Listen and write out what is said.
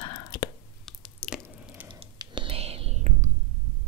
Lelu.